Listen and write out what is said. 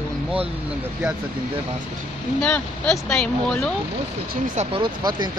Un mall lângă piață din Deva, în sfârșit. Da, ăsta e mall-ul. Frumos. Ce mi s-a părut foarte interesant.